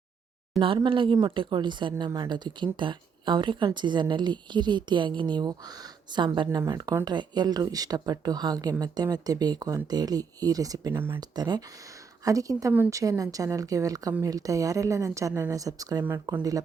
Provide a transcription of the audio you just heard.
ನಾರ್ಮಲಾಗಿ ಮೊಟ್ಟೆ ಕೋಳಿ ಸಾರನ್ನ ಮಾಡೋದಕ್ಕಿಂತ ಅವರೆಕಾಳು ಸೀಸನ್ನಲ್ಲಿ ಈ ರೀತಿಯಾಗಿ ನೀವು ಸಾಂಬಾರನ್ನ ಮಾಡಿಕೊಂಡ್ರೆ ಎಲ್ಲರೂ ಇಷ್ಟಪಟ್ಟು ಹಾಗೆ ಮತ್ತೆ ಮತ್ತೆ ಬೇಕು ಅಂತೇಳಿ ಈ ರೆಸಿಪಿನ ಮಾಡ್ತಾರೆ. ಅದಕ್ಕಿಂತ ಮುಂಚೆ ನನ್ನ ಚಾನಲ್ಗೆ welcome ಹೇಳ್ತಾ, ಯಾರೆಲ್ಲ ನನ್ನ ಚಾನಲ್ನ ಸಬ್ಸ್ಕ್ರೈಬ್ ಮಾಡ್ಕೊಂಡಿಲ್ಲ.